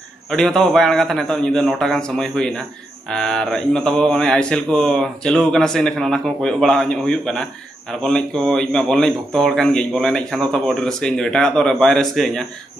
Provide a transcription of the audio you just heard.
ᱟᱹᱰᱤ ᱦᱚᱸ ᱛᱟᱵᱚ ᱵᱟᱭ ᱟᱬᱜᱟᱛᱟ, ᱱᱤᱛᱚᱜ ᱧᱤᱫᱟᱹ 9ᱴᱟ ᱜᱟᱱ ᱥᱚᱢᱚᱭ ᱦᱩᱭᱮᱱᱟ᱾ ᱟᱨ ᱤᱧ ᱢᱟ ᱛᱟᱵᱚ ᱚᱱᱮ ISL ᱠᱚ ᱪᱟᱹᱞᱩ ᱟᱠᱟᱱᱟ ᱥᱮ, ᱤᱱᱟᱹᱠᱷᱟᱱ ᱚᱱᱟ ᱠᱚ ᱠᱚᱭᱚᱜ ᱵᱟᱲᱟ ᱧᱚᱜ ᱦᱩᱭᱩᱜ ᱠᱟᱱᱟ᱾ ᱟᱨ ᱵᱚᱞ ᱮᱱᱮᱡ ᱠᱚ, ᱤᱧ ᱢᱟ ᱵᱚᱞ ᱮᱱᱮᱡ ᱵᱷᱚᱠᱛᱚ ᱦᱚᱲ ᱠᱟᱱ ᱜᱤᱭᱟᱹᱧ, ᱵᱚᱞ ᱮᱱᱮᱡ ᱠᱷᱟᱱ ᱫᱚ ᱛᱟᱵᱚ ᱟᱹᱰᱤ ᱨᱟᱹᱥᱠᱟᱹ, ᱤᱧ ᱫᱚ ᱮᱴᱟᱜᱟᱜ ᱫᱚ ᱵᱟᱭ ᱨᱟᱹᱥᱠᱟᱹᱧᱟ᱾